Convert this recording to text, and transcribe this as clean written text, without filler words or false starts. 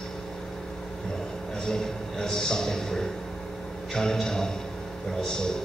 You know, as something for Chinatown, but also